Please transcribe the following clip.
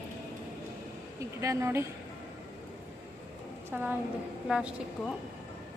ಈ ಗಿಡ ನೋಡಿ, ಚೆನ್ನಾಗಿದೆ, ಪ್ಲಾಸ್ಟಿಕ್ಕು.